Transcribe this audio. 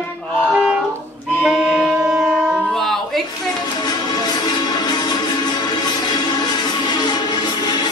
Wauw, ik vind het...